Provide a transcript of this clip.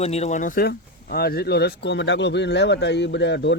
નીરવાનો છે. આ જેટલો રસકો અમે ડાકલો ભરીને લાવ્યા હતા એ બધા ઢોર.